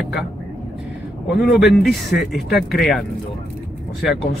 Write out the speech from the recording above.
Cuando uno bendice, está creando, o sea, con